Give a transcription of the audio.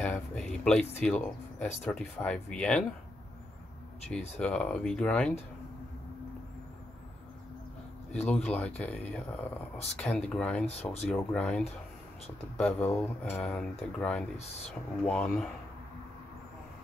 Have a blade steel of S35VN, which is a V grind. It looks like a Scandi grind, so zero grind. So the bevel and the grind is 1.